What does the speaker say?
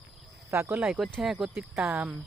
ฝากกดไลค์กดแชร์กดติดตาม